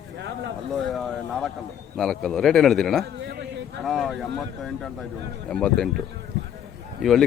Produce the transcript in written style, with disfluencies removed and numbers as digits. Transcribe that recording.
ಅಲ್ಲೋ ನಾಲ್ಕಲ್ಲು. ನಾಲ್ಕಲ್ಲು. ರೇಟ್ ಏನು ಹೇಳ್ತೀರಣ್ಣ? ಅಣ್ಣ, 88 ಹೇಳ್ತಾ ಇದ್ದೀವಿ. 88. ಈ ಹಳ್ಳಿ.